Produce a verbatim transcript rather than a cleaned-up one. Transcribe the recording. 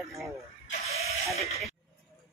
అది.